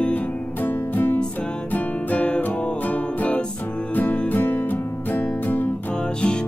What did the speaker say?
Sen de olasın. Aşk.